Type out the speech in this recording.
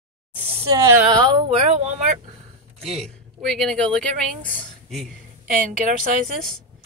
So, we're at Walmart. Yeah. We're gonna go look at rings. Yeah. And get our sizes.